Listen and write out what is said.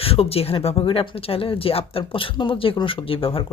সবজি এখানে ব্যবহার করি। আপনার চাইলে যে আপনার পছন্দ মতো যে কোনো সবজি ব্যবহার।